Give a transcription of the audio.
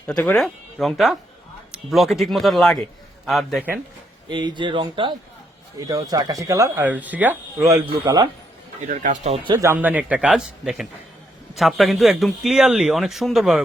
যাতে করে রংটা ব্লকে ঠিক মতো লাগে। আর দেখেন এই যে রংটা, এটা হচ্ছে আকাশি কালার আর হচ্ছে royal blue colour. এটার কাজটা হচ্ছে জামদানি একটা কাজ। দেখেন ছাপটা কিন্তু একদম ক্লিয়ারলি অনেক সুন্দরভাবে।